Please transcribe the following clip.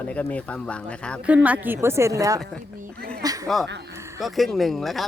ตอนนี้ก็มีความหวังนะครับ ขึ้นมากี่เปอร์เซ็นต์แล้ว ก็ครึ่งหนึ่งแล้วครับ